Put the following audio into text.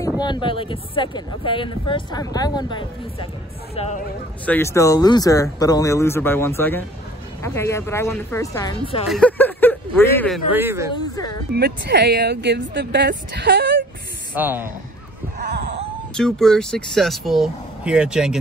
Won by like a second, okay? And the first time I won by a few seconds, so. So you're still a loser, but only a loser by 1 second? Okay, yeah, but I won the first time, so. We're even, we're even. Loser. Mateo gives the best hugs. Oh. Super successful here at Jenkins.